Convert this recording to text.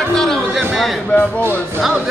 I thought I was that man. Balboa. I was